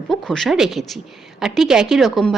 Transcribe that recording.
খোসা রেখেছি। আর ঠিক একই রকম।